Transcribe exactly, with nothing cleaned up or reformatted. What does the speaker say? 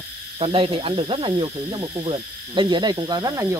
Còn đây thì ăn được rất là nhiều thứ trong một khu vườn. Bên dưới đây cũng có rất là nhiều.